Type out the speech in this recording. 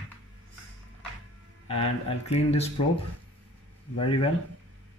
And I'll clean this probe very well.